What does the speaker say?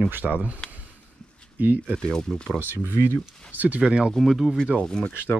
Gostado e até ao meu próximo vídeo. Se tiverem alguma dúvida, alguma questão,